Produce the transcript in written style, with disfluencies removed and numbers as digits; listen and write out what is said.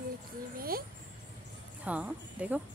हाँ देखो।